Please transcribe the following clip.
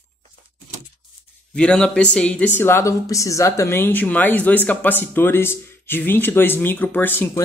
Virando a PCI desse lado, eu vou precisar também de mais dois capacitores de 22 micro por 50